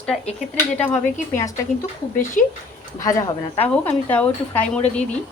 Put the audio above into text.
এক্ষেত্রে যেটা হবে কি, পেঁয়াজটা কিন্তু খুব বেশি ভাজা হবে না, তা হোক আমি তাও একটু ফ্রাই মোড়ে দিয়ে দিই।